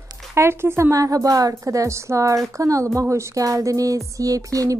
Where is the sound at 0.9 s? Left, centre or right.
Right.